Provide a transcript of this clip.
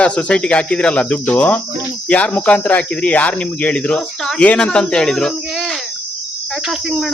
ಸೊಸೈಟಿಗೆ ಹಾಕಿದ್ರಲ್ಲ ದುಡ್ಡು, ಯಾರ ಮುಖಾಂತರ ಹಾಕಿದ್ರಿ? ಯಾರು ನಿಮ್ಗೆ ಹೇಳಿದ್ರು? ಏನಂತಂತ ಹೇಳಿದ್ರು? ನಮಗೆ ಕವಿತಾ ಸಿಂಗ್.